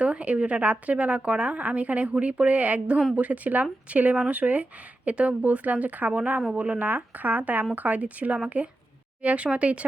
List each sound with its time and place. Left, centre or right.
0.0 s a woman's voice: right
6.7 s a woman's voice: right